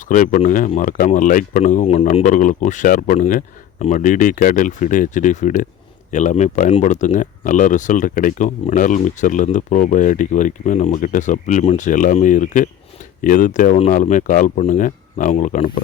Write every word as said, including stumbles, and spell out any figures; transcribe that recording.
Subscribe பண்ணுங்கள், மறக்காமல் like பண்ணுங்கள், உங்கள் நண்பர்களுக்கும் ஷேர் பண்ணுங்கள். நம்ம D D cattle feed, H D feed எல்லாமே பயன்படுத்துங்க, நல்ல ரிசல்ட் கிடைக்கும். மினரல் மிக்சர்லேருந்து ப்ரோபயோட்டிக் வரைக்குமே நம்மக்கிட்ட சப்ளிமெண்ட்ஸ் எல்லாமே இருக்குது. எது தேவைன்னாலுமே கால் பண்ணுங்கள், நான் உங்களுக்கு அனுப்புகிறேன்.